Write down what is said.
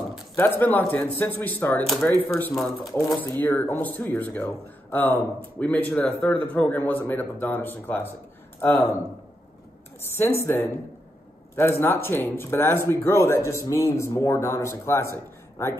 That's been locked in since we started the very first month, almost a year, almost 2 years ago. We made sure that a third of the program wasn't made up of Donnerson Classic. Since then, that has not changed, but as we grow, that just means more Donnerson Classic.